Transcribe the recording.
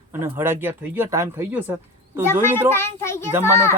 અને 11:30 થઈ ગયો, ટાઈમ થઈ ગયો છે. તો જોઈ મિત્રો, ટાઈમ થઈ ગયો. જમવાનો.